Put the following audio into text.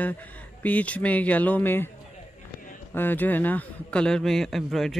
Peach में, yellow में जो है ना कलर में एम्ब्रॉयडरी।